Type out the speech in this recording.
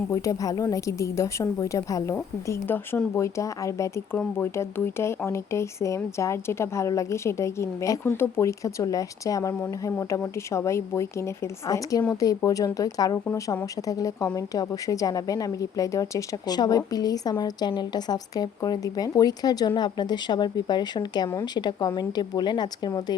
বইটা ভালো নাকি দিগদর্শন বইটা ভালো? দিগদর্শন বইটা আর ব্যতিক্রম বইটা দুইটাই অনেকটাই সেম, যার যেটা ভালো লাগে সেটাই কিনবে। এখন তো পরীক্ষা চলে আসছে, আমার মনে হয় মোটামুটি সবাই বই কিনে ফেলছে। আজকের মতো এই পর্যন্তই। কারোর কোনো সমস্যা থাকলে কমেন্টে অবশ্যই জানাবেন, আমি রিপ্লাই দেওয়ার চেষ্টা করব। সবাই প্লিজ আমার চ্যানেলটা সাবস্ক্রাইব করে দিবেন। পরীক্ষার জন্য আপনাদের সবার প্রিপারেশন কেমন সেটা কমেন্টে বলেন। আজকের মতো।